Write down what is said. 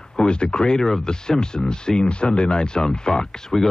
Who is the creator of The Simpsons, seen Sunday nights on Fox. We go